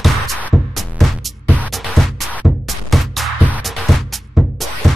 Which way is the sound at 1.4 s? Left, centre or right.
Right.